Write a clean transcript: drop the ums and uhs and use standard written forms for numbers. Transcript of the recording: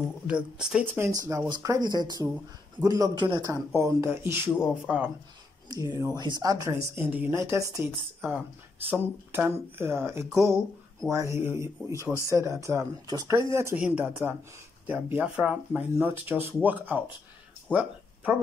The statement that was credited to Goodluck Jonathan on the issue of his address in the United States some time ago, while it was said that it was credited to him that the Biafra might not just work out. Well, probably.